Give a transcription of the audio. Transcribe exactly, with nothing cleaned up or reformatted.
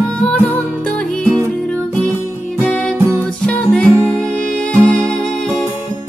অনন্তহীন রঙিন এক উৎসবে।